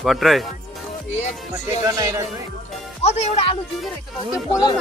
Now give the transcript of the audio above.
भट्टराई। अझ एउटा आलु जिउँदै रहेछ त, त्यो।